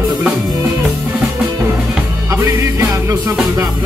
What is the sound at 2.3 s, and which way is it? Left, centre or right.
Music, right.